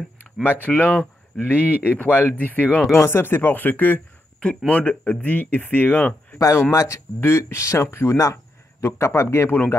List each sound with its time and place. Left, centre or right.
0.4 s speech: left
2.9 s speech: left
6.3 s speech: left
7.2 s speech: left